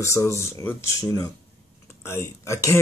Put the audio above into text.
So, which, you know, I can't.